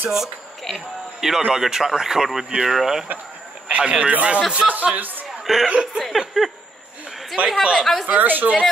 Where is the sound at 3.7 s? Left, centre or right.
Right.